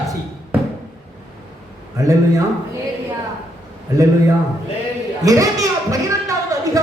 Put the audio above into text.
அல்லேலூயா, அல்லேலூயா. எரேமியா 12வது.